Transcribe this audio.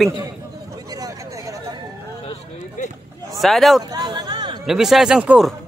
Side out. 9-6 ang score.